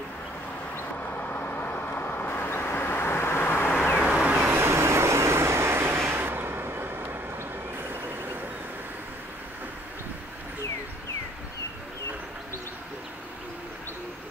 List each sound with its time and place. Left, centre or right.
1.1 s vehicle: left
4.0 s vehicle: centre
4.4 s vehicle: right